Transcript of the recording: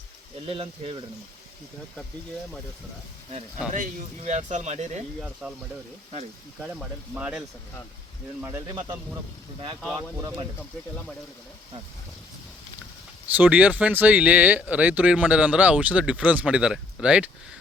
ಎಲ್ಲೆಲ್ಲ ಅಂತ ಹೇಳ್ಬಿಡ್ರಿ ನಮಗೆ. ಈಗ ಕಬ್ಬಿಗೆ ಮಾಡ್ಯಾವ ಸರ. ಹಾಂ ರೀ, ಅಂದ್ರೆ ಇವು 2 ಸಾಲ ಮಾಡೀರಿ? ಈಗ 2 ಸಾಲ ಮಾಡ್ಯಾವ್ರಿ. ಹಾಂ ರೀ. ಈ ಕಡೆ ಮಾಡ್ಯಾರ. ಮಾಡ್ಯಾಲ ಸರ್. ಹಾಂ. ಇದನ್ನ ಮಾಡ್ಯಾಲ್ರಿ, ಮತ್ತು ಅದು ಮೂರ ಮ್ಯಾಕ್ ಪ್ಲಾಟ್ ಪೂರ ಮಾಡಿ. ಕಂಪ್ಲೀಟ್ ಎಲ್ಲ ಮಾಡ್ಯಾವ್ರಿ ಇದನ್ನ. So dear friends, ಇಲ್ಲಿ ರೈತರು ಏನು ಮಾಡ್ಯಾರ ಅಂದ್ರೆ ಔಷಧ ಡಿಫ್ರೆನ್ಸ್ ಮಾಡಿದ್ದಾರೆ, ರೈಟ್?